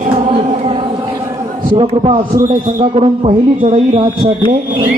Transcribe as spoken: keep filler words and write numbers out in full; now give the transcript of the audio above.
शिवकृपा असुर्डे संघाकडून पहिली चढाई राज साठले.